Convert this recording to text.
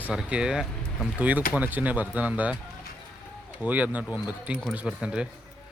ಸರ್ಕೆ ನಮ್ಮ ತುಯ್ದು ಫೋನ್ ಹಚ್ಚಿನೇ ಬರ್ತಾನಂದ. ಹೋಗಿ 18 9 ಟಿಂಗ್ ಕುಣಿಸಿ ಬರ್ತೇನೆ ರೀ.